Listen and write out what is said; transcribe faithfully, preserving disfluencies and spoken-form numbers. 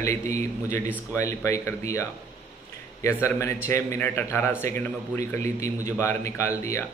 ली थी, मुझे डिस्क्वालीफाई कर दिया, या सर मैंने छः मिनट अठारह सेकंड में पूरी कर ली थी, मुझे बाहर निकाल दिया।